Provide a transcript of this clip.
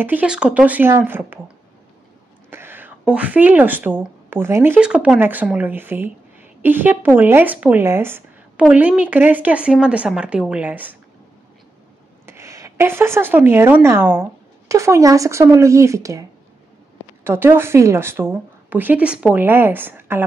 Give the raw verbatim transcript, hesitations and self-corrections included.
Γιατί είχε σκοτώσει άνθρωπο. Ο φίλος του, που δεν είχε σκοπό να εξομολογηθεί, είχε πολλές πολλές, πολύ μικρές και ασήμαντες αμαρτιούλες. Έφτασαν στον Ιερό Ναό και ο Φωνιάς εξομολογήθηκε. Τότε ο φίλος του, που είχε τις πολλές αλλά